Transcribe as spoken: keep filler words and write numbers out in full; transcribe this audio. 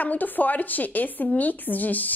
Muito forte esse mix de